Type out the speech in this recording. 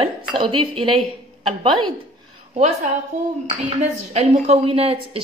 سأضيف إليه البيض وسأقوم بمزج المكونات.